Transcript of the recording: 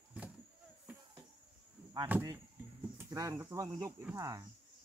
បានពេកច្រើនក៏ស្វឹងទៅយប់អីថា។